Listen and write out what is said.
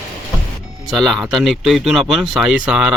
चला, आता निघतो इथून आपण साई सहारा.